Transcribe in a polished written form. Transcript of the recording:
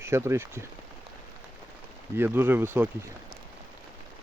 Ще трішки. Є дуже високий.